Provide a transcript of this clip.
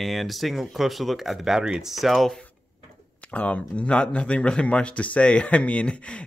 And just taking a closer look at the battery itself, nothing really much to say. I mean,